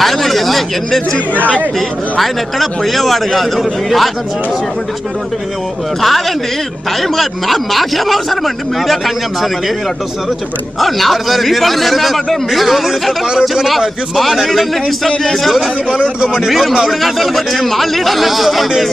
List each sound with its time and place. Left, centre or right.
0.0 s a sound: centre
2.1 s a man's voice: centre
5.9 s a man's voice: centre
10.8 s a man's voice: centre
13.3 s a man's voice: centre
13.7 s a man's voice: centre